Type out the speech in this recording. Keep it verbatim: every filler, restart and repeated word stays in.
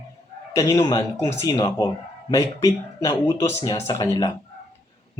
Kanino man kung sino ako. Mahigpit na utos niya sa kanila.